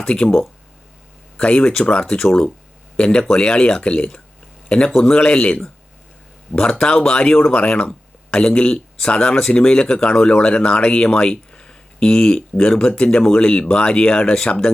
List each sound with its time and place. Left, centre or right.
0.1 s speech: left
1.4 s speech: left
4.9 s speech: centre
5.1 s speech: left